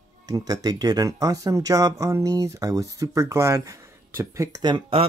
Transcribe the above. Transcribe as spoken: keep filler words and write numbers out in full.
I think that they did an awesome job on these. I was super glad to pick them up.